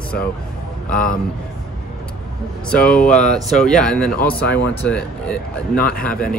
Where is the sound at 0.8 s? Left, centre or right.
Left.